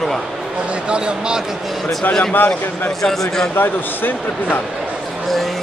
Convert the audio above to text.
For the Italian market, Per l'Italian market, il mercato del Grandaito sempre più in alto.